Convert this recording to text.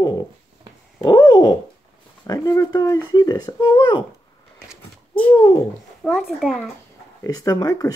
Oh! I never thought I'd see this. Oh, wow. Oh. What's that? It's the micro.